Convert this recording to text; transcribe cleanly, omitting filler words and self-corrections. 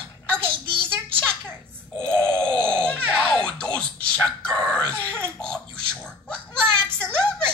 Okay, these are checkers. Oh, wow, those checkers. Oh, you sure? Well, absolutely.